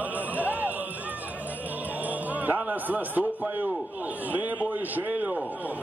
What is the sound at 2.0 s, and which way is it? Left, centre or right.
A man's voice, right.